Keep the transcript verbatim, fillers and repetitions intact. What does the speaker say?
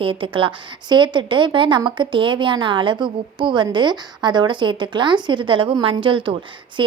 சேர்த்துக்கலாம். சேர்த்துட்டு இப்போ நமக்கு தேவையான அளவு உப்பு வந்து அதோடு சேர்த்துக்கலாம். சிறிதளவு மஞ்சள் தூள்.